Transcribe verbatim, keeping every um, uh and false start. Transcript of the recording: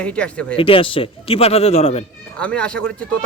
হিটে আসছে ভাই। হেঁটে আসছে। কি পাঠাতে ধরাবেন? আমি আশা করছি।